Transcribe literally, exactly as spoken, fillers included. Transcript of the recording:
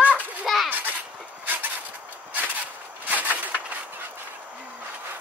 That.